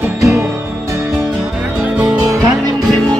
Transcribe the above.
Kan in sé mon